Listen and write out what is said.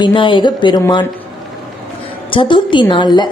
விநாயக பெருமான். சதுர்த்தி நாள்ல